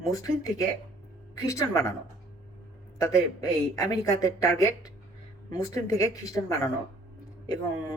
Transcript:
মুসলিম থেকে খ্রিস্টান বানানো, তাদের এই আমেরিকাতে টার্গেট মুসলিম থেকে খ্রিস্টান বানানো। এবং